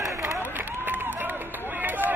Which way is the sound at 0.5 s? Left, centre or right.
Right.